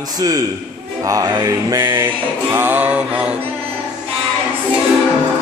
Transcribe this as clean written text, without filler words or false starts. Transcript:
是还没好好。